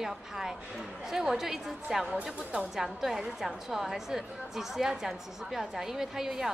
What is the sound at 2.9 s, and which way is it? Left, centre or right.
A woman's voice, centre.